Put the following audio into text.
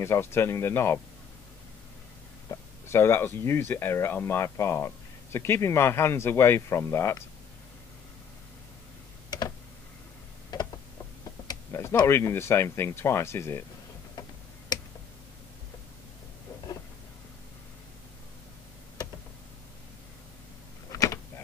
As I was turning the knob. So that was user error on my part. So keeping my hands away from that. Now, it's not reading the same thing twice, is it?